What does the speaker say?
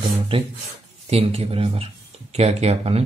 2/3 के बराबर। तो क्या किया अपन ने?